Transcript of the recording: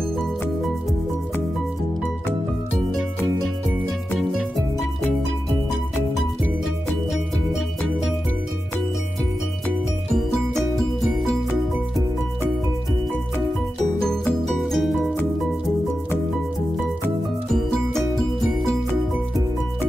(no speech)